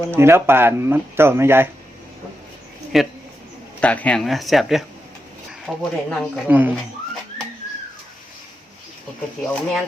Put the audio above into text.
นี่แล้วป่านมันเจ้าแม่ยาย เฮ็ด ตากแห้งนะแซ่บเด้อ เขาบ่ได้นั่งก็ อืม ก็สิเอาแม่น